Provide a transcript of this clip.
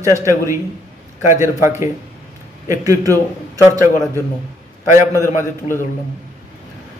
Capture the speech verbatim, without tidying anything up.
চেষ্টা করি কাজের ফাঁকে একটু একটু চর্চা করার জন্য, তাই আপনাদের মাঝে তুলে ধরলাম।